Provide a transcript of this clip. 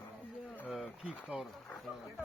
Кіхтор.